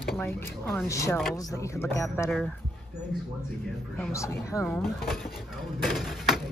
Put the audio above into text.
Like on shelves that you could look at better. Home Sweet Home.